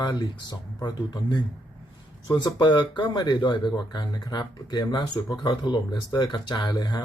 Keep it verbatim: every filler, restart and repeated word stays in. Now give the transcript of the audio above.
ลีก สอง ประตูต่อ หนึ่ง ส่วนสเปอร์ก็ไม่ได้ด้อยไปกว่ากันนะครับ เกมล่าสุดพวกเขาถล่มเลสเตอร์กระจายเลยฮะ